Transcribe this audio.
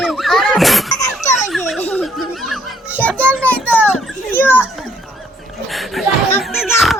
সেজন্যই তো।